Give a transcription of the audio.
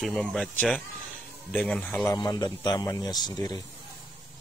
Membaca dengan halaman dan tamannya sendiri.